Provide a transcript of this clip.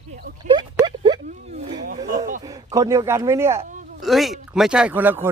คนเดียวกันไหมเนี่ยเอ้ย ไม่ใช่คนละคน